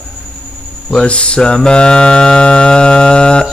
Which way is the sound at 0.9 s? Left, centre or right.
Centre.